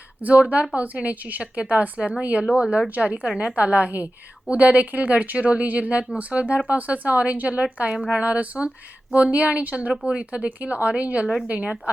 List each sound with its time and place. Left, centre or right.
0.2 s a woman's voice: right
9.9 s a woman's voice: centre